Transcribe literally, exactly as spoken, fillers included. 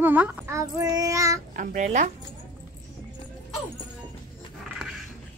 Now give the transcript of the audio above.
Mama. Umbrella. Umbrella.